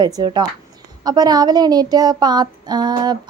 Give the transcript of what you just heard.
വെച്ചു കേട്ടോ. അപ്പോൾ രാവിലെ എണീറ്റ്.